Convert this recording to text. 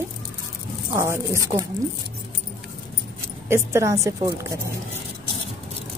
और इसको हम इस तरह से फोल्ड करेंगे।